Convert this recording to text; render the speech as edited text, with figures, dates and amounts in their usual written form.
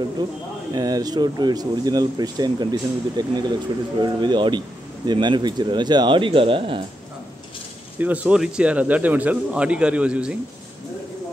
To restore to its original pristine condition with the technical expertise provided by the Audi, the manufacturer. Acha, Audi car, ah? He was so rich here at that time itself. Audi car he was using.